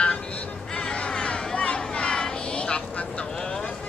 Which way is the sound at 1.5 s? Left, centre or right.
Left.